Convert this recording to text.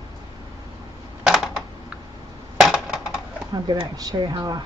I'll go back and show you how I